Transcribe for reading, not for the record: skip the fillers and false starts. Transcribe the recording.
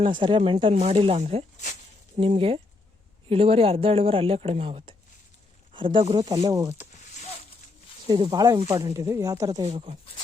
ಸರಿಯಾಗಿ ಮೇಂಟೈನ್ ಮಾಡಿಲ್ಲ ಅಂದರೆ ನಿಮಗೆ ಇಳುವರಿ, ಅರ್ಧ ಇಳುವರಿ ಅಲ್ಲೇ ಕಡಿಮೆ ಆಗುತ್ತೆ, ಅರ್ಧ ಗ್ರೋತ್ ಅಲ್ಲೇ ಹೋಗುತ್ತೆ. ಸೊ ಇದು ಭಾಳ ಇಂಪಾರ್ಟೆಂಟ್. ಇದು ಯಾವ ಥರ ತೆಗಿಬೇಕು.